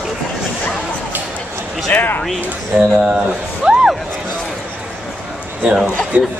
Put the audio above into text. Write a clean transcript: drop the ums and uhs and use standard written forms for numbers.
And you know, give.